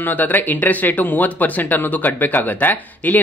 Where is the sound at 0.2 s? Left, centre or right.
Left.